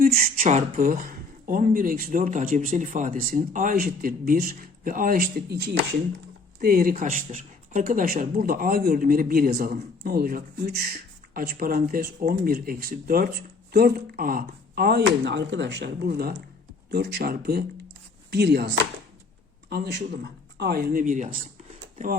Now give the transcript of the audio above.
3 çarpı 11 eksi 4a cebirsel ifadesinin a eşittir 1 ve a eşittir 2 için değeri kaçtır? Arkadaşlar, burada a gördüğüm yere 1 yazalım. Ne olacak? 3 aç parantez 11 eksi 4 4a. A yerine arkadaşlar burada 4 çarpı 1 yazdım. Anlaşıldı mı? A yerine 1 yazdım. Devam.